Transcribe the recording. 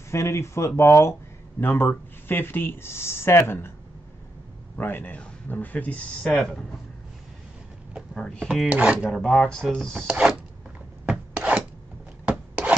Affinity Football number 57 right now. Number 57. Already here, we already got our boxes.